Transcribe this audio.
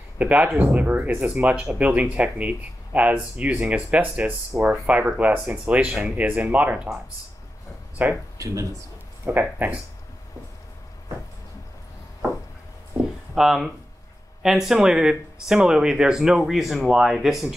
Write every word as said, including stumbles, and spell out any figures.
The badger's liver is as much a building technique as using asbestos or fiberglass insulation is in modern times. Sorry? Two minutes. Okay, thanks. Um, and similarly, similarly, there's no reason why this